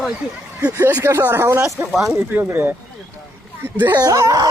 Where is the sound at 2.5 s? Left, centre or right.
Right.